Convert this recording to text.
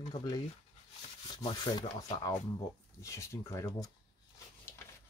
I believe. It's my favourite off that album, but it's just incredible.